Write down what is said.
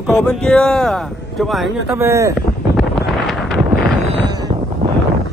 Cầu bên kia chụp ảnh người ta về.